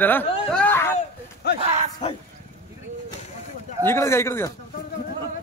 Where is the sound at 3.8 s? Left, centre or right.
Centre.